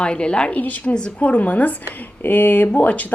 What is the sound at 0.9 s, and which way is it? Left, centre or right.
Speech, left.